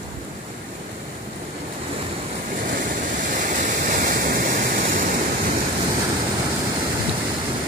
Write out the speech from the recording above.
(no speech)